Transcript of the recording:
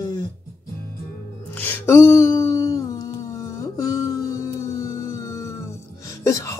Ooh, ooh. It's